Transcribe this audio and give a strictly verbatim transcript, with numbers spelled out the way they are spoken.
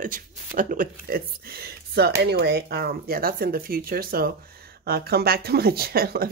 much fun with this. So anyway, um, yeah, that's in the future. So, uh, come back to my channel.